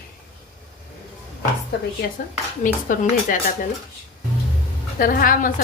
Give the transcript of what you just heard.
मस्तपैकी असं मिक्स करून घ्यायचं आहे आता आपल्याला. तर हा मसाला.